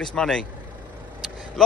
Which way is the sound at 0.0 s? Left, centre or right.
Centre.